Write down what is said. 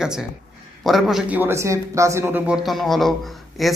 আছে। পরের প্রশ্ন কি বলেছে? প্রাচীন অনুবর্তন হলো।